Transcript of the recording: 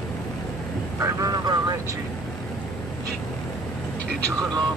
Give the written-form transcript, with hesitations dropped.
I remember I met you. It took a long